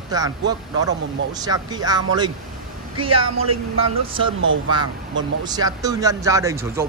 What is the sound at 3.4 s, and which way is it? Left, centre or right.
Speech, right.